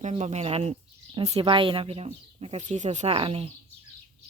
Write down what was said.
มันบ่แม่นอันมันสิไวเนาะพี่น้องมันก็สีซ่าๆนี่